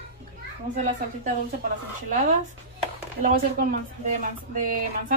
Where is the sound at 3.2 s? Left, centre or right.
Right.